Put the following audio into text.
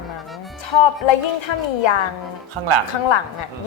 มั้งชอบและยิ่งถ้ามียาง ข้างหลัง ข้างหลังอ่ะ